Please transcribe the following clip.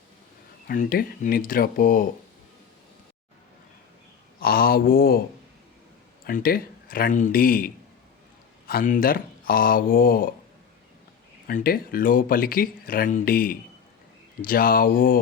అంటే నిద్రపో. ఆవో అంటే రండి. అందర్ ఆవో అంటే లోపలికి రండి. జావో.